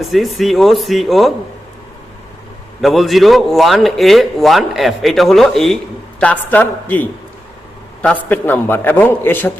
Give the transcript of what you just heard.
COCO 001A1F, এটা হলো এই টাচটার কি টাচপ্যাড নাম্বার। এবং এর সাথে।